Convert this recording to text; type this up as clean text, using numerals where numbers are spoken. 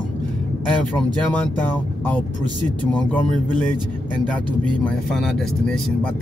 And from Germantown, I'll proceed to Montgomery Village, and that will be my final destination. But